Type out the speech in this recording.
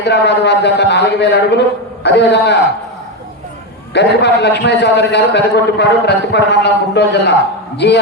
హైదరాబాద్ వారి జత 4000 అడుగులు. అదేవిధంగా గరికపాటి లక్ష్మీ చౌదరి గారు పెదగొట్టిపాడు, ప్రత్తిపాడు మండలం, గుంటూరు జిల్లా.